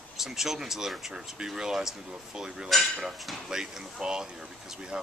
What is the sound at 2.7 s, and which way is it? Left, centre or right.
Speech, centre.